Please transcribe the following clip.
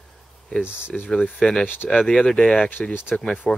is really finished. The other day I actually just took my